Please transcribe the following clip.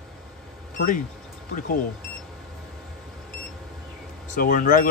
Pretty cool. So we're in regular